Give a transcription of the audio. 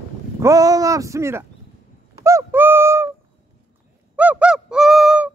고맙습니다.